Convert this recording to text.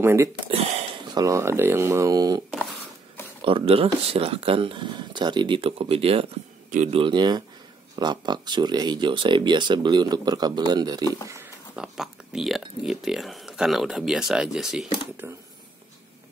Recommended. Kalau ada yang mau order silahkan cari di Tokopedia, judulnya Lapak Surya Hijau. Saya biasa beli untuk perkabelan dari lapak dia gitu ya, karena udah biasa aja sih gitu.